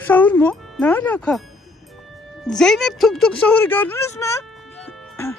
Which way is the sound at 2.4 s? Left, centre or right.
Centre.